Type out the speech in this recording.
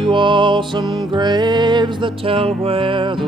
You all some graves that tell where the